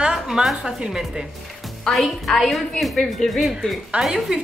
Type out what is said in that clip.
Más fácilmente? Hay un 50-50. Hay un